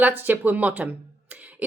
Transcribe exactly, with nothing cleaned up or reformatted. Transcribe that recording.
Lać ciepłym moczem. I